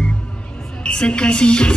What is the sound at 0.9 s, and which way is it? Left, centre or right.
Music, left.